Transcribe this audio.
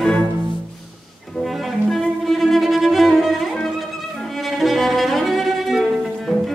(no speech)